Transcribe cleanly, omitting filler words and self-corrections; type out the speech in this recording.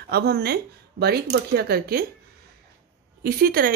अब हमने बारीक बखिया करके इसी तरह।